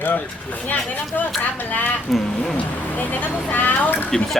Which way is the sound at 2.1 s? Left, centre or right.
Centre.